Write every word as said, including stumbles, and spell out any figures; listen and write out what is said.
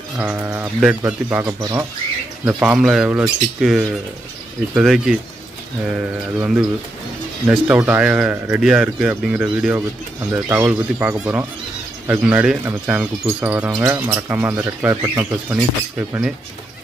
Update பற்றி பார்க்க போகிறோம். இந்த ஃபார்மில் எவ்வளோ சிக்கு இப்போதைக்கு அது வந்து நெஸ்ட் அவுட் ஆக ரெடியாக இருக்குது அப்படிங்கிற வீடியோவை பற்றி, அந்த தகவல் பற்றி பார்க்க போகிறோம். அதுக்கு முன்னாடி நம்ம சேனலுக்கு புதுசாக வரவங்க மறக்காமல் அந்த ரெட் கலர் பட்டனை ப்ரெஸ் பண்ணி சப்ஸ்கிரைப் பண்ணி.